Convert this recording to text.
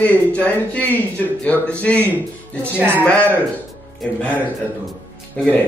You change the cheese. You should have kept the cheese. The cheese matters. It matters, Ethel. Look at that.